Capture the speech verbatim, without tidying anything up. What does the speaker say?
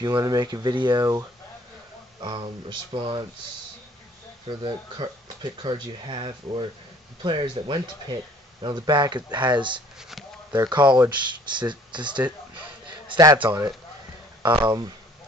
You want to make a video um, response for the car Pitt cards you have, or the players that went to Pitt. Now the back it has their college st st stats on it. Um,